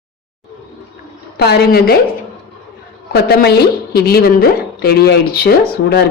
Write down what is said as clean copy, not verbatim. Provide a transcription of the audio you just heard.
பாருங்க கைஸ், கொத்தமல்லி இட்லி வந்து ரெடி ஆயிடுச்சு. சூடாக.